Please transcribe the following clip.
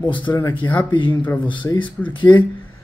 Mostrando aqui rapidinho para vocês, porque